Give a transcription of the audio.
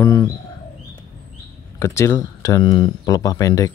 Kecil dan pelepah pendek.